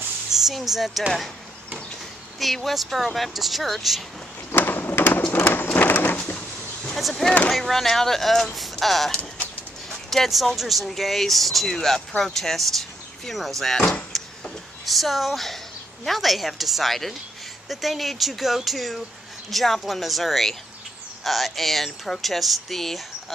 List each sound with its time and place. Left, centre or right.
0.3 s speech: centre
2.4 s speech: centre
4.5 s a sound: left
7.0 s speech: centre
14.9 s speech: centre